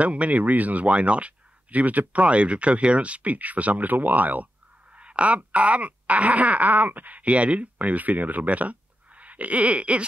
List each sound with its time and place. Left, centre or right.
0.0 s speech: right
4.9 s speech: right